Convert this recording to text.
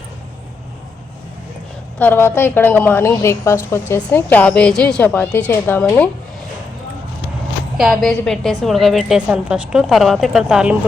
తర్వాత ఇక్కడ ఇంకా మార్నింగ్ బ్రేక్ఫాస్ట్కి వచ్చేసి క్యాబేజీ చపాతీ చేద్దామని క్యాబేజీ పెట్టేసి ఉడకబెట్టేసాను ఫస్ట్. తర్వాత ఇక్కడ తాలింపు.